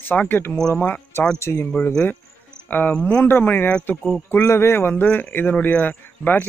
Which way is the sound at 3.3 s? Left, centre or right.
Left.